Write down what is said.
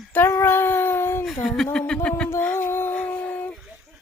Taran! Dun, dun, dun, dun.